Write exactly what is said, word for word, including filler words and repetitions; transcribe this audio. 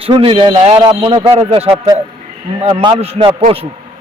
শুনি না, এরা মনে করে যে সব মানুষ না পশু।